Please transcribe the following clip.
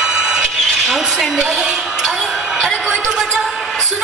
Outstanding. अरे अरे अरे, कोई तो बचाओ, सुनो।